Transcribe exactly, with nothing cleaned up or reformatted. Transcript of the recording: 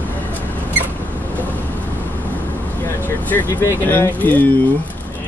Got your turkey bacon right Thank here. you.